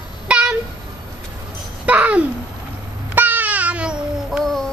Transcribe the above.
Bam! Bam! Bam!